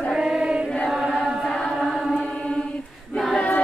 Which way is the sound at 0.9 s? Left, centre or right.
Centre.